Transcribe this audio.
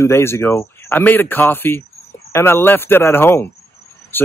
2 days ago, I made a coffee and I left it at home. So